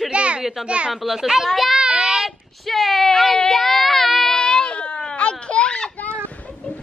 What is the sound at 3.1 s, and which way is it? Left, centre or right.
Baby cry, centre.